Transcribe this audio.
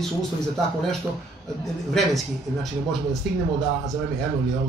Uslovi za tako nešto, vremenski, znači ne možemo da stignemo da za vreme jednog ili